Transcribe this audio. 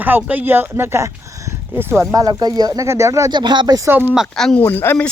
เพราก็เยอะนะคะ ที่สวนบ้านเราก็เยอะนะคะ เดี๋ยวเราจะพาไปชมหมักองุ่นเอ้ยไม่